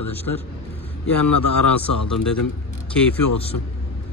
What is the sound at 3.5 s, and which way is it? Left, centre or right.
Speech, left.